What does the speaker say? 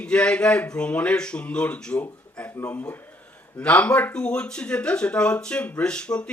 জায়গায় ভ্রমণের সুন্দর যোগ, এক নম্বর। নাম্বার 2 হচ্ছে যেটা, সেটা হচ্ছে বৃহস্পতি।